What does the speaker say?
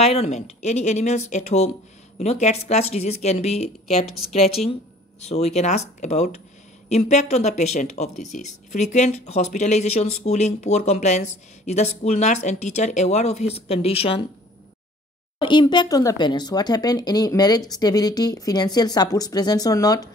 Environment, any animals at home, you know, cat scratch disease can be cat scratching. So we can ask about impact on the patient of disease. Frequent hospitalization, schooling, poor compliance. Is the school nurse and teacher aware of his condition? Impact on the parents. What happened? Any marriage stability, financial supports presence or not?